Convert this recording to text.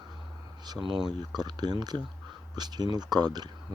Самої картинки постійно в кадрі.